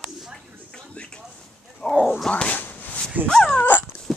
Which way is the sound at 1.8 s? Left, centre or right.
Left.